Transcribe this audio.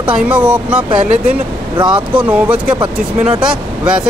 Time है वो अपना पहले दिन रात को 9:25 है। वैसे।